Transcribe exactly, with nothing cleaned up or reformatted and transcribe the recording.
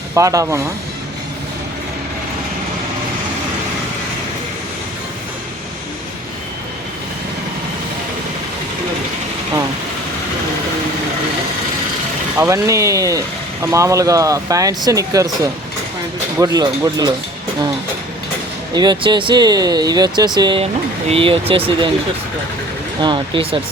పాట ఆపనా? అవన్నీ మామూలుగా ప్యాంట్స్, నిక్కర్స్, గుడ్లు గుడ్లు. ఇవి వచ్చేసి ఇవి వచ్చేసి ఇవి వచ్చేసి ఇదేంటి? T shirts.